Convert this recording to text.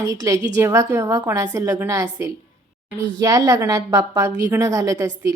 सांगितलं की जेव्हा केव्हा कोणाचं लग्न असेल आणि या लग्नात बाप्पा विघ्न घालत असतील.